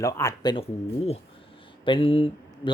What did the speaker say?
แล้วอัดเป็นโอ้โห เป็น